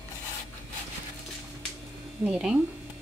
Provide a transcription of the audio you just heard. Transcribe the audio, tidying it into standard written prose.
Miren.